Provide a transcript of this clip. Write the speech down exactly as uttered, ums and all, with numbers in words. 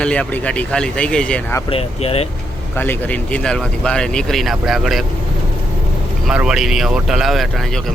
આપણી ગાડી ખાલી થઈ ગઈ છે અને આપણે અત્યારે ખાલી કરીને જિંદાલમાંથી બહાર નીકળીને આપણે આગળ એક મારવાડીની હોટલ આવે અટાણે, જો કે.